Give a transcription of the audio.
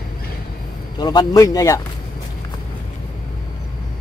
Cho nó văn minh anh ạ.